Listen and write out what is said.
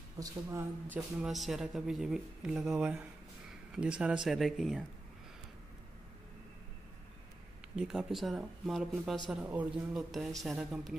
उसके बाद जो अपने पास सेरा का भी ये भी लगा हुआ है, ये सारा सेरा का ही है। ये काफ़ी सारा माल अपने पास सारा ओरिजिनल होता है, सेरा कंपनी।